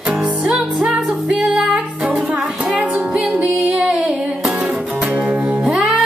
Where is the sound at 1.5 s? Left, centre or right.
Centre.